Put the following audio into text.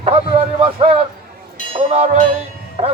ফেব্রুয়ারি মাসের 15ই।